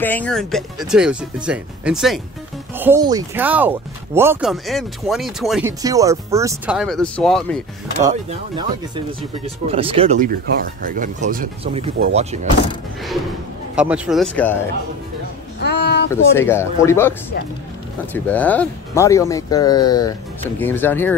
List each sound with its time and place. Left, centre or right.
0.0 s speech: centre
8.1 s speech: centre
13.7 s speech: centre
15.6 s a sound: left
16.1 s speech: centre
18.1 s speech: centre